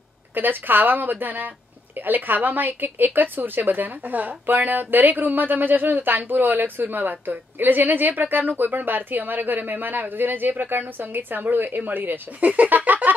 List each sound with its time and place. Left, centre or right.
0.3 s speech: right